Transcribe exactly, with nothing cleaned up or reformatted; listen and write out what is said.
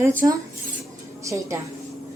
বুঝেছ? সেইটা।